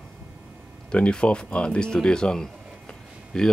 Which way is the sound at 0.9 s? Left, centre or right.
Centre.